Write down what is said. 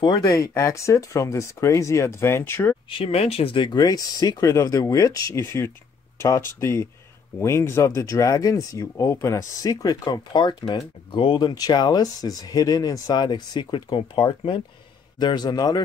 Before they exit from this crazy adventure, she mentions the great secret of the witch. If you touch the wings of the dragons, you open a secret compartment. A golden chalice is hidden inside a secret compartment. There's another